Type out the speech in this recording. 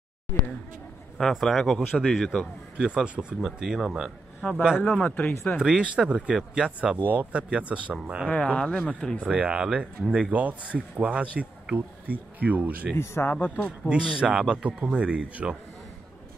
Ah, Franco, cosa dici? Ti devo fare sto filmatino, ma... Ah, bello, ma triste. Triste perché piazza vuota, piazza San Marco. Reale, ma triste. Reale, negozi quasi tutti chiusi. Di sabato pomeriggio. Di sabato pomeriggio.